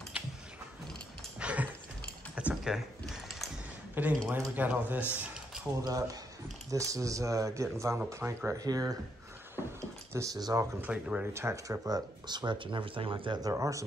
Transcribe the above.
That's okay. But anyway, we got all this pulled up. This is getting vinyl plank right here. This is all completely ready, tack strip up, swept and everything like that. There are some